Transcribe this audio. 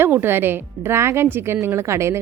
കൂട്ടുകാരെ, dragon chicken നിങ്ങൾ കടയിൽ നിന്ന്